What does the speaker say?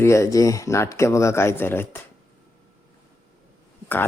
याचे नाटके बघा काय चालत.